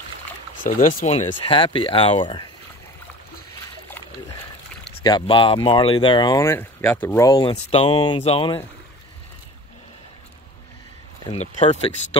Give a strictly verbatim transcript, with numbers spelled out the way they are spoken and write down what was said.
So this one is Happy Hour. It's got Bob Marley there on it. Got the Rolling Stones on it. And the Perfect Storm.